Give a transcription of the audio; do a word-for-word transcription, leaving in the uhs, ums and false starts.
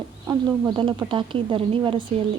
ಅಂದ್ಲು ಮೊದಲ ಪಟಾಕಿ ಧರಣಿ ವರಸೆಯಲ್ಲಿ.